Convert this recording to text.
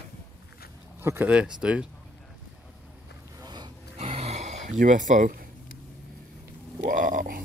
Look at this, dude. UFO. Wow.